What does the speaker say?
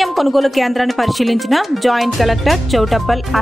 కొనుగోలు కేంద్రాన్ని పరిశీలించిన జాయింట్ కలెక్టర్ చౌటప్పల్.